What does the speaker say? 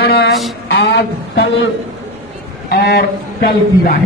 आज, कल और कल की राहें।